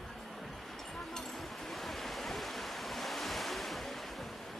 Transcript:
(no speech)